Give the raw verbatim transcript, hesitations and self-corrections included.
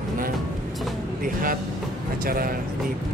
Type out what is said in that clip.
Nah, lihat acara ini.